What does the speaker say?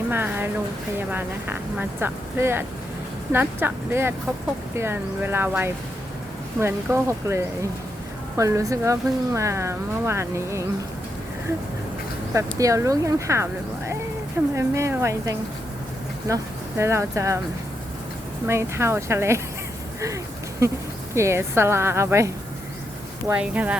มาโรงพยาบาลนะคะ มาเจาะเลือด นัดเจาะเลือดครบ6 เดือนเวลาไว เหมือนโกหกเลย คนรู้สึกว่าเพิ่งมาเมื่อวานนี้เอง แบบเดียวลูกยังถามเลยว่าเอ๊ะทำไมแม่ไวจัง เนาะแล้วเราจะ ไม่เท่าชะเล เกสลาไป ไวขนาด